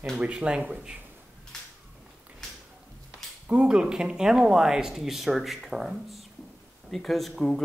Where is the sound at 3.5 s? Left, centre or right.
Centre.